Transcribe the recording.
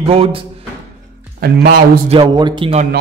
Keyboard and mouse, they are working or not.